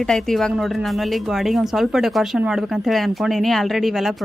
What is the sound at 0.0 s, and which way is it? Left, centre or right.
Speech, centre.